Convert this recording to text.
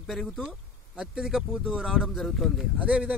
పెరుగుతూ అత్యధిక పూత రావడం జరుగుతుంది. అదేవిధంగా.